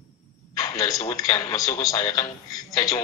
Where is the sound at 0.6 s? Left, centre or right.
Centre.